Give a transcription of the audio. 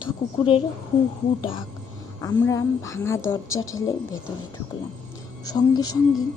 কুকুরের হু হু ডাক। আমরা ভাঙা দরজা ঠেলে ভেতরে ঢুকলাম। সঙ্গে সঙ্গেই।